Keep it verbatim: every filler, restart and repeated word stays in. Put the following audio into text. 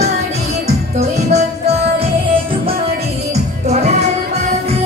പാടി തൊയ്ബക്കാരേതു പാടി.